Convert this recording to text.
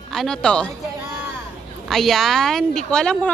Ano to? Ayan, di ko alam kung